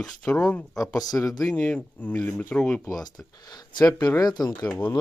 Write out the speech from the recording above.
Сторон, а посередині міліметровий пластик. Ця перетинка, вона.